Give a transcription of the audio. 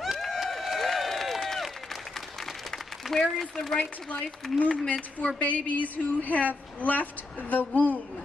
Where is the right to life movement for babies who have left the womb?